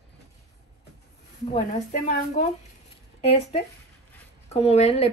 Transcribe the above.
Bueno, este mango, como ven, le